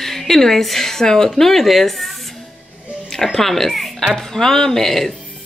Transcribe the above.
Anyways, so ignore this. I promise. I promise.